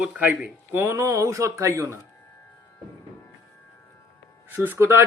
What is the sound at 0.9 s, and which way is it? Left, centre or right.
Speech, right.